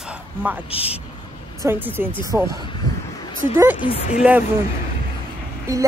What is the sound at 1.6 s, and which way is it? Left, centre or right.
Speech, centre.